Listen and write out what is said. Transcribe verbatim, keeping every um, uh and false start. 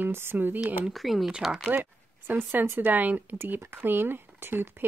Smoothie in creamy chocolate, some Sensodyne Deep Clean toothpaste.